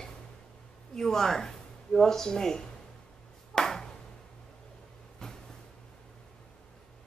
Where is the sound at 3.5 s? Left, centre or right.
Centre.